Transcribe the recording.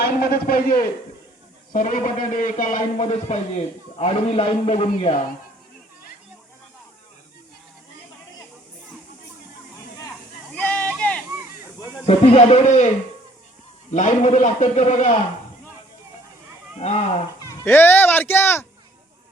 Line मध्येच पाहिजेत सर्व बटाटे, एका लाईन मध्येच पाहिजेत. आडवी लाईन बघून घ्या. सतीश आदवडे, लाईन मध्ये लागतात का बघा. हा. ए बारक्या.